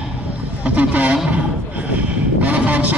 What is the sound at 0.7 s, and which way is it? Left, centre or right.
A man's voice, right.